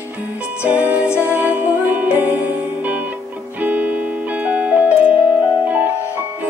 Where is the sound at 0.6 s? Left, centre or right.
Right.